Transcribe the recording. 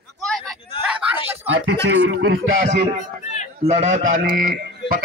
अतिशय उत्कृष्ट अशी लढत आणि.